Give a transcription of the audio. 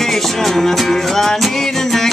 I feel I need an